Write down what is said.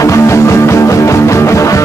(no speech)